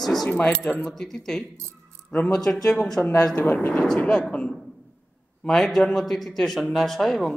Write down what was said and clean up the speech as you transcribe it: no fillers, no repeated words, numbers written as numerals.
শ্রী শ্রী মায়ের জন্মতিথিতেই ব্রহ্মচর্য এবং সন্ন্যাস দেওয়ার বিধি ছিল। এখন মায়ের জন্মতিথিতে সন্ন্যাস হয় এবং